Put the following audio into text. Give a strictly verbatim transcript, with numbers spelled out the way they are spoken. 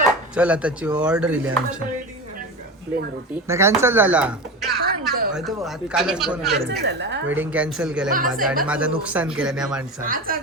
चल, आताची ऑर्डर इली आमची. प्लेन रोटी. ना, कॅन्सल झाला. अरे तो आज कालच फोन केला, वेडिंग कॅन्सल केलं माझा आणि माझं नुकसान केलं या माणसानं.